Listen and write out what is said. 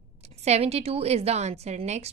72 is the answer. Next.